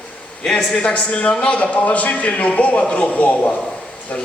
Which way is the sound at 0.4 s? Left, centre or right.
Centre.